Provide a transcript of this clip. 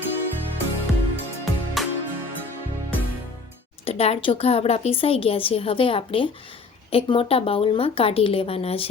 તો દાળ ચોખા આપણા પીસાઈ ગયા છે. હવે આપણે એક મોટા બાઉલમાં કાઢી લેવાના છે.